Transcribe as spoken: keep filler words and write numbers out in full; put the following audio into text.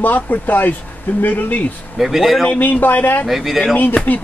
Democratize the Middle East. What do Maybe they don't- they mean by that? They Maybe they don't- mean the people.